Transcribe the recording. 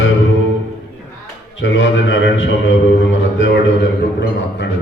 ಸಾಹೇಬರು, ಚಲವಾದಿ ನಾರಾಯಣ ಸ್ವಾಮಿ ಅವರು, ನಮ್ಮ ರದ್ದೇವಾಡಿ ಅವರೆಲ್ಲರೂ ಕೂಡ ಮಾತನಾಡಿದರು.